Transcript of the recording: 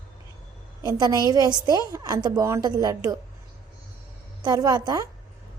ఎంత నెయ్యి వేస్తే అంత బాగుంటుంది లడ్డు. తర్వాత.